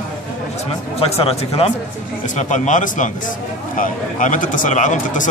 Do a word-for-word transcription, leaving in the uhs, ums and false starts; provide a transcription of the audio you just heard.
شو اسمه؟ Flexor reticulum، اسمه palmaris longus. هاي هاي ما تتصل بعظم، تتصل.